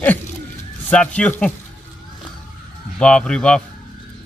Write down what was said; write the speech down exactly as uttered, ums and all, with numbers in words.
साथियों, बाप रे बाप।